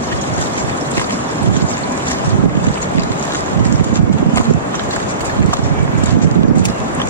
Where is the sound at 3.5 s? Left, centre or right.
Right.